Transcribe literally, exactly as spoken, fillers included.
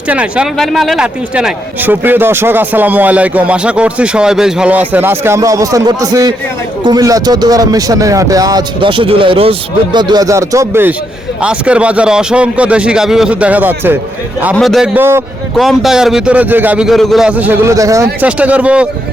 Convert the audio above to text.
নাই সরল বাড়ি মালে লাতি উঠছে নাই। সুপ্রিয় দর্শক, আসসালামু আলাইকুম। আশা করছি সবাই বেশ ভালো আছেন। আজকে আমরা অবস্থান করতেছি কুমিল্লা চৌদ্দগ্রাম মিশনের হাটে। আজ দশই জুলাই, রোজ বুধবার দুই হাজার চব্বিশ। আজকের বাজারে অসংখ্য দেশি গাভী বছর দেখা যাচ্ছে। আমরা দেখব কম টাকার ভিতরে যে গাভী গরুগুলো আছে সেগুলো দেখানোর চেষ্টা করব।